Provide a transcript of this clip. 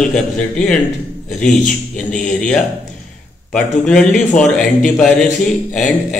Capacity and reach in the area, particularly for anti-piracy and